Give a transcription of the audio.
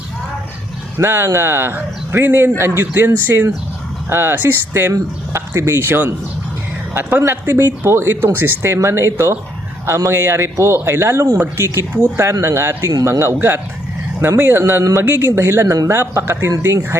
ng renin-angiotensin system activation. At pag na-activate po itong sistema na ito, ang mangyayari po ay lalong magkikiputan ang ating mga ugat na magiging dahilan ng napakatinding.